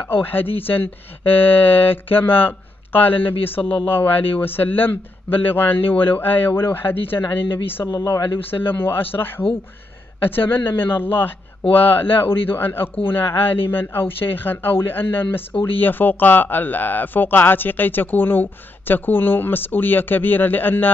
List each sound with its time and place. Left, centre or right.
0.0 s speech: left
7.7 s speech: left
8.5 s speech: left